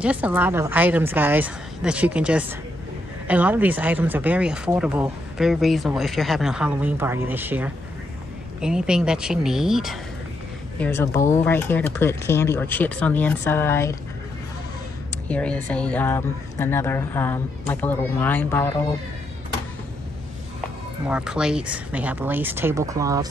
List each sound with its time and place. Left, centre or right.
0.0 s speech: centre
15.2 s speech: centre
21.1 s speech: centre